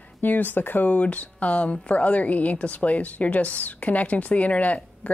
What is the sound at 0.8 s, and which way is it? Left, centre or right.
A woman's voice, left.